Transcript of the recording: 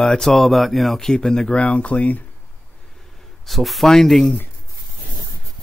It's all about, you know, keeping the ground clean. So finding